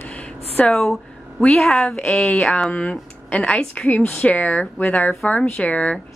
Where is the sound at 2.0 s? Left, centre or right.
Left.